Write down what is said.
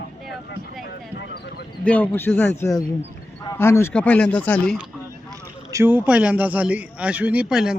देवापाशी जायचं अजून. अनुष्का पहिल्यांदाच आली, चिऊ पहिल्यांदाच आली, अश्विनी पहिल्यांदा.